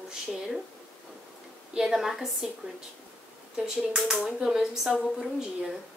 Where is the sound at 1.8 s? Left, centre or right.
Centre.